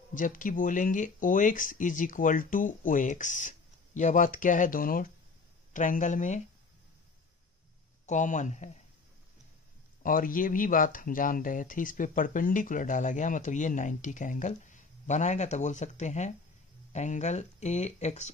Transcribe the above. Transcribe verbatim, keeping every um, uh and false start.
जबकि बोलेंगे O X is equal to O X। यह बात क्या है, दोनों ट्रायंगल में कॉमन है। और ये भी बात हम जान रहे थे, इस पे परपेंडिकुलर डाला गया, मतलब ये नाइन्टी का एंगल बनाएगा। तो बोल सकते हैं angle A x.